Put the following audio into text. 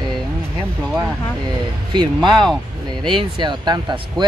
Un ejemplo, va, firmado la herencia o tantas cuerdas.